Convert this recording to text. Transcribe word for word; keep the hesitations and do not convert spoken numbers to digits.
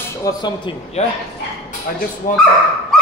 Or something, yeah? I just want.